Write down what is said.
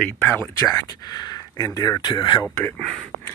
A pallet jack in there to help it.